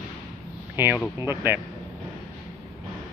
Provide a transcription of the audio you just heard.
Heo đồ cũng rất đẹp.